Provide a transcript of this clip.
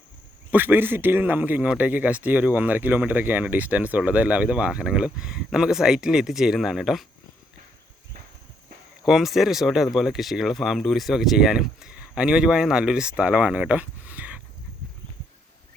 പുഷ്പഗിരി സിറ്റിയിൽ നമുക്ക് ഇങ്ങോട്ടേക്ക് കഷ്ടി ഒരു 1.5 കിലോമീറ്ററൊക്കെയാണ് ഡിസ്റ്റൻസ് ഉള്ളത്. എല്ലാവിധ വാഹനങ്ങളും നമുക്ക് സൈറ്റിൽ എത്തിച്ചേരുന്നതാണ് കേട്ടോ. Home stay, resort, അതുപോലെ കൃഷികൾ, ഫാം ടൂറിസം ഒക്കെ ചെയ്യാനും അനുയോജ്യമായ നല്ലൊരു സ്ഥലമാണ് കേട്ടോ.